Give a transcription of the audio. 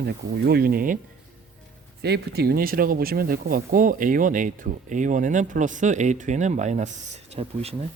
될 거고, 요 유닛 safety unit이라고 보시면 될 것 같고, A1, A2, A1에는 플러스, A2에는 마이너스. 잘 보이시나요?